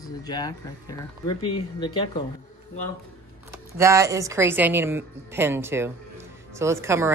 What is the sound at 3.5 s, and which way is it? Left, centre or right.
Speech, centre.